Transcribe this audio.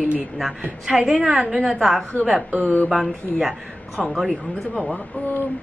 ลิตรนะ ใช้ได้นานด้วยนะจ๊ะ คือแบบบางทีอะของเกาหลีเขาก็จะบอกว่า